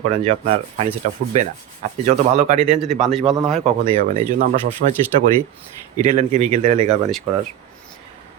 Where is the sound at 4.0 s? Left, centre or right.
Right.